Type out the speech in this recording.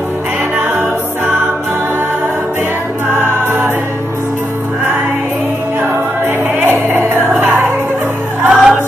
And Osama bin Laden. I ain't going to hell.